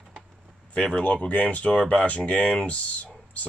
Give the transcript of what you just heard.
Favorite local game store, Bastion Games.